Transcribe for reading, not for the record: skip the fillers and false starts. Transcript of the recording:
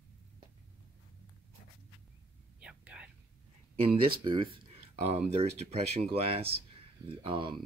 Yep, go ahead. In this booth, there is depression glass.